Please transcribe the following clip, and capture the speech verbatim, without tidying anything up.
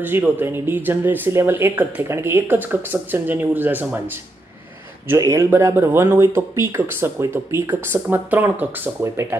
Zero, તો એની ડીજનરસી level એક જ થઈ, કારણ કે એક જ કક્ષક છે જેની ઉર્જા સમાન છે. જો એલ બરાબર વન હોય તો પી કક્ષક હોય, તો પી કક્ષકમાં ત્રણ કક્ષક હોય પેટા.